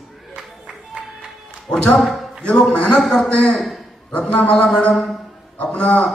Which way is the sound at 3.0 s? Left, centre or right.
Centre.